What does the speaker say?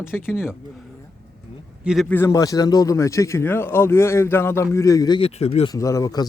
Çekiniyor. Gidip bizim bahçeden doldurmaya çekiniyor. Alıyor evden adam yürüye yürüye getiriyor. Biliyorsunuz araba kazı.